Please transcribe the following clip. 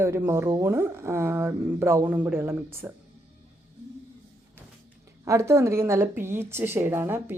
ഒരു മെറൂണ് ബ്രൗണും കൂടെയുള്ള മിക്സ്. അടുത്ത് വന്നിരിക്കുന്നത് നല്ല പീച്ച് ഷെയ്ഡാണ്.